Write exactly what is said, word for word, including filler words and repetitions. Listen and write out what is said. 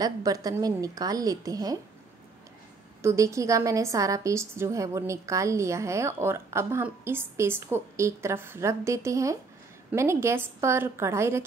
अलग बर्तन में निकाल लेते हैं। तो देखिएगा मैंने सारा पेस्ट जो है वो निकाल लिया है और अब हम इस पेस्ट को एक तरफ रख देते हैं। मैंने गैस पर कढ़ाई रखी।